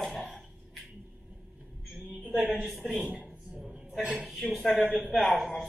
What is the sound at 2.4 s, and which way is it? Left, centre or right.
Speech, centre.